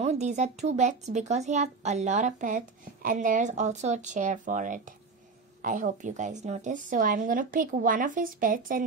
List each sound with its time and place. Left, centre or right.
0.0 s a woman's voice: right